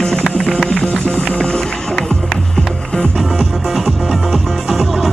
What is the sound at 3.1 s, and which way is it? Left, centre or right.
Music, centre.